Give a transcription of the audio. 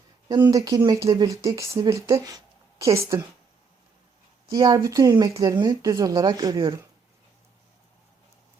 Yanındaki ilmekle birlikte ikisini birlikte kestim. Diğer bütün ilmeklerimi düz olarak örüyorum.